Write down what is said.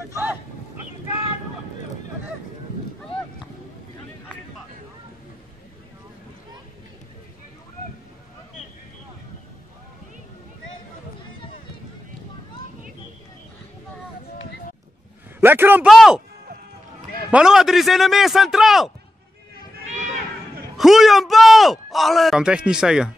Lekker een bal! Manoa, er is een mee centraal! Goeie bal! Allee. Ik kan het echt niet zeggen.